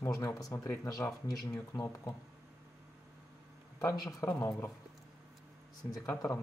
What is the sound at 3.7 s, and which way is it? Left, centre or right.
Speech, left.